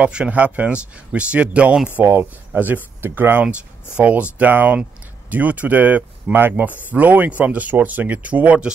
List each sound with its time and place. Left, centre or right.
0.0 s speech: centre
2.0 s speech: right
3.4 s speech: right